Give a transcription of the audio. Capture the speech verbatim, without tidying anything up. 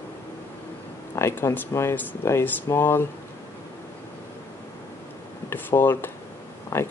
Icon size small, default icon.